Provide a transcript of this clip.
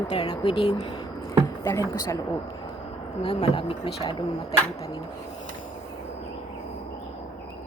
Na pwedeng dalhin ko sa loob. Nga malamig masyadong matay ang tanim.